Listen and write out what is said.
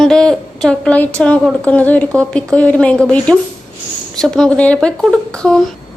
രണ്ട് ചോക്ലേറ്റ്സ് ആണ് കൊടുക്കുന്നത്, ഒരു കോപ്പിക്കോയും ഒരു മാംഗോ ബൈറ്റും. സോ അപ്പോൾ നമുക്ക് നേരെ പോയി കൊടുക്കാം.